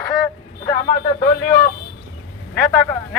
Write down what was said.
যে আমাদের দলীয় নেতা।